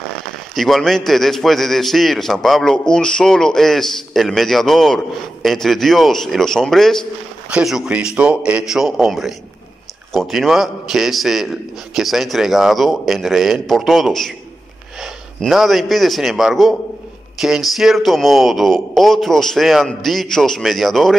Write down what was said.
Igualmente, después de decir San Pablo, un solo es el mediador entre Dios y los hombres, Jesucristo hecho hombre. Continúa que se ha entregado en rehén por todos. Nada impide, sin embargo, que en cierto modo otros sean dichos mediadores.